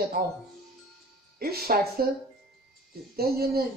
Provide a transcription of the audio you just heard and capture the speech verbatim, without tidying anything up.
Auch. Ich schätze, derjenige,